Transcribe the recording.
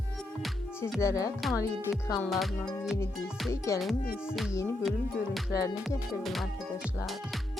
Sizlere Kanal 7 ekranlarının yeni dizisi Gelin dizisi yeni bölüm görüntülerini getirdim arkadaşlar.